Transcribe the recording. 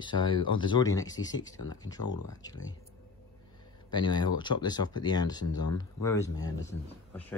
So, oh, there's already an XT60 on that controller, actually. But anyway, I've got to chop this off, put the Andersons on. Where is my Andersons? I'll show